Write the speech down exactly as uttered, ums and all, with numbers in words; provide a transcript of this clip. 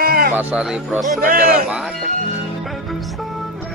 Passar ali próximo daquela mata.